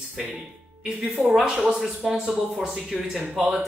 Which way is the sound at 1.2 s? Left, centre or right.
Centre.